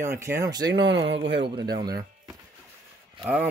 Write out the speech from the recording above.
On camera. She's like, no, no, no, go ahead, open it down there.